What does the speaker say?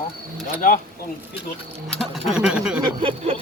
เดี๋ยวต้องพิสูจน์